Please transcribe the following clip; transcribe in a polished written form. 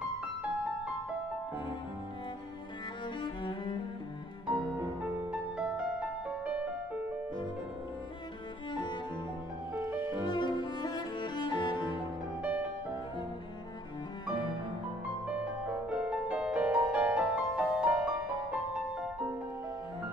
(no speech)